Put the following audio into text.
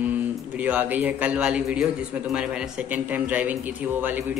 Video आ गई है, कल वाली वीडियो जिसमें तुम्हारे भाई ने second time driving की थी, वो वाली वीडियो।